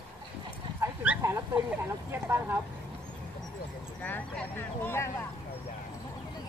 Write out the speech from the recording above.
ใครรู้สึกว่าแขนเราตึงแขนเราเครียดบ้างครับ นะสวัสดีครูยัง